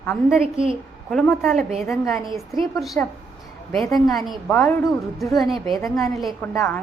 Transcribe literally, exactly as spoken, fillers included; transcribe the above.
అందరికీ కులమతాల భేదం కానీ, స్త్రీ పురుష భేదం కానీ, బాలుడు వృద్ధుడు అనే భేదం కానీ లేకుండా.